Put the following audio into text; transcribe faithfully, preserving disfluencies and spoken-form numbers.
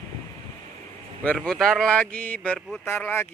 Berputar lagi, berputar lagi.